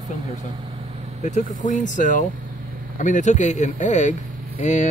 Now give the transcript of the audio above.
Film here, son. They took a queen cell. I mean, they took an egg and